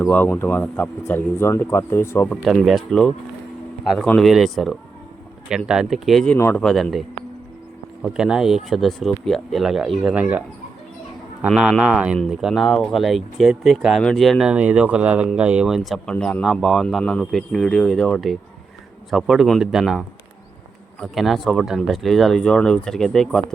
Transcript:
బాగుంటే మాత్రం తప్పనిసరిగా. ఇది చూడండి, కొత్తవి సూపర్ 10 బెస్ట్లు 11,000 వేశారు. కెంట అంటే కేజీ 110 అండి. ఓకేనా? 110 రూపాయ ఇలాగ ఈ విధంగా. అన్నా అన్నా ఎందుకన్నా ఒక లైక్ చేస్తే కామెంట్ చేయండి అన్న, ఏదో ఒక విధంగా ఏమైంది చెప్పండి అన్న, బాగుందన్న నువ్వు పెట్టిన వీడియో ఏదో ఒకటి సపోర్ట్గా ఉండిద్ది అన్న. ఓకేనా? సూపర్ 10 బెస్ట్ ఇది చూడండి, వచ్చేసరికి కొత్త.